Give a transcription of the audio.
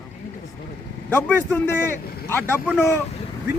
డబ్బు ఇస్తుంది. ఆ డబ్బును.